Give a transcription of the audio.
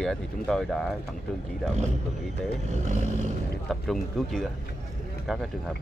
Thì chúng tôi đã khẩn trương chỉ đạo các lực lượng y tế tập trung cứu chữa các trường hợp.